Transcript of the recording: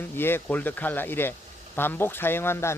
2회, 골드칼라 1회 반복 사용한다면.